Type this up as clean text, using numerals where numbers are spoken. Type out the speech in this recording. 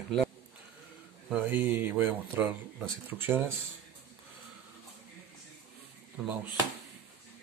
Ahí voy a mostrar las instrucciones. El mouse.